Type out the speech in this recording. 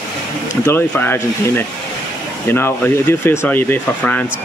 I'm delighted for Argentina. You know, I do feel sorry a bit for France.